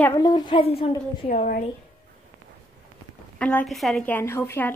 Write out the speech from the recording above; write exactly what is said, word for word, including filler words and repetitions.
We have a load of presents under the tree already. And like I said again, hope you had